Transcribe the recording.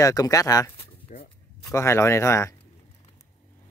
Cơm cát hả? Có hai loại này thôi à?